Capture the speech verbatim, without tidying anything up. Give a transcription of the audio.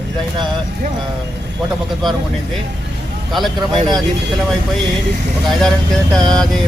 ఇదైన ఆ, కోట ముఖద్వారం ఉండింది. కాలక్రమేణా అది శిథిలమైపోయి ఒక ఐదారేళ్ళ కిందట అది.